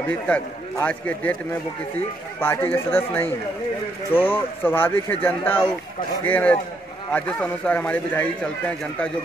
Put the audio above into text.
अभी तक आज के डेट में वो किसी पार्टी के सदस्य नहीं है, तो स्वाभाविक है जनता के आदेश अनुसार हमारे विधायक चलते हैं। जनता जो।